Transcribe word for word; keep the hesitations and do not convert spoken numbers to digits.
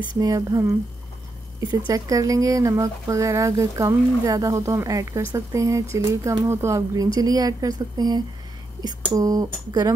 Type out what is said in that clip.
इसमें अब हम इसे चेक कर लेंगे, नमक वगैरह अगर कम ज़्यादा हो तो हम ऐड कर सकते हैं, चिली कम हो तो आप green chilli add कर सकते हैं। इसको गरम।